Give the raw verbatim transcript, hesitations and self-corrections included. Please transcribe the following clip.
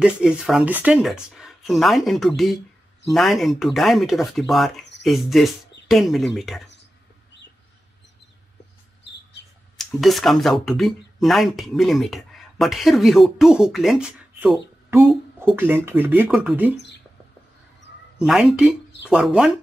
This is from the standards. So nine into D, nine into diameter of the bar is this ten millimeter. This comes out to be ninety millimeter. But here we have two hook lengths, so two hook length will be equal to the ninety for one.